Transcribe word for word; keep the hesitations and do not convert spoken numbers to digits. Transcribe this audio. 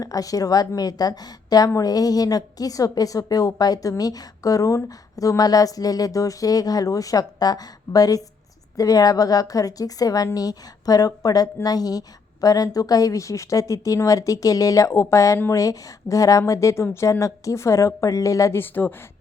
आशीर्वाद मिळतात. त्यामुळे हे नक्की सोपे सोपे उपाय तुम्ही करून तुम्हाला असलेले दोष हे घालवू शकता. बरेच वेळा बघा खर्चिक सेवांनी फरक पडत नाही, परंतु काही विशिष्ट तिथींवरती केलेल्या उपायांमुळे घरामध्ये तुमच्या नक्की फरक पडलेला दिसतो.